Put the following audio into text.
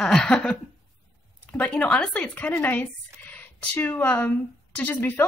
But you know, honestly, it's kind of nice to just be